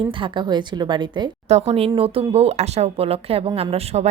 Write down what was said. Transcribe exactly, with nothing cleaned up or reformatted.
থাকা হয়েছিল বাড়িতে, তখনই নতুন বউ আসা উপলক্ষে এবং আমরা সবাই।